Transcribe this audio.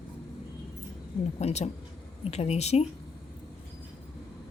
కొంచెం ఇట్లా తీసి.